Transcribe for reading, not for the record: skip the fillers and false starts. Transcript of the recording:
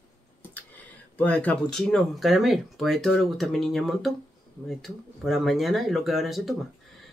Pues capuchino, caramelo. Pues esto le gusta a mi niña un montón. Esto, por la mañana es lo que ahora se toma.